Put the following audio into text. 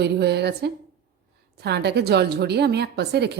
তৈরি হয়ে গেছে। ছানাটাকে জল ঝরিয়ে আমি এক পাশে রেখে।